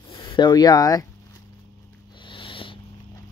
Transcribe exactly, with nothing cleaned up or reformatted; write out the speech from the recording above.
So yeah.